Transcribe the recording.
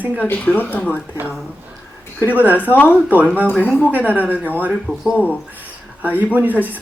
생각이 들었던 것 같아요. 그리고 나서 또 얼마 후에 행복의 나라라는 영화를 보고 아, 이분이 사실.